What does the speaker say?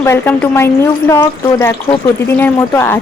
Welcome to my new vlog. তো দেখো, প্রতিদিনের মতো।